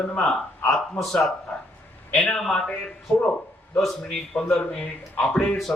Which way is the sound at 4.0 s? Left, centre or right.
Centre.